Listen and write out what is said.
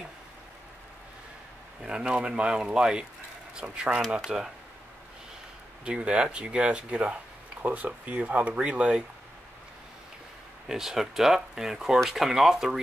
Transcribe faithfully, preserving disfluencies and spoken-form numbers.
And I know I'm in my own light, so I'm trying not to do that. You guys can get a close-up view of how the relay is hooked up. And of course, coming off the